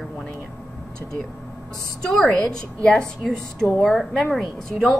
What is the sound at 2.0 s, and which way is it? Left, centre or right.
A woman's voice, centre.